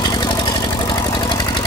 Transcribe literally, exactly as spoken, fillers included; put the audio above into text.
(no speech)